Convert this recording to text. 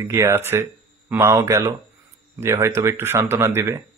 গিয়ে আছে। মাও গেল যে হয়তো একটু সান্ত্বনা দিবে।